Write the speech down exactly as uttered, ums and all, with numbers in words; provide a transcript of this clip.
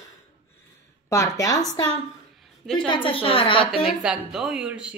Partea asta. Deci uitați, așa arată. Scoatem exact doiul și.